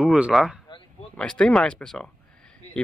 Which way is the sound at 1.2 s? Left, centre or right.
Left.